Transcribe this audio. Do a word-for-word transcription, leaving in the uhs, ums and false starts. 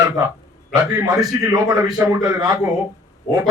ప్రతి మనిషికి లోపల విషయం ఉంటది. నాకు ఓపెన్.